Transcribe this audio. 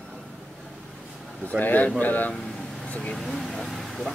Bukan Saya gamer. Dalam segini kurang.